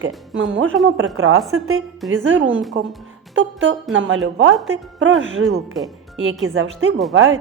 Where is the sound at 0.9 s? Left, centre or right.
Right.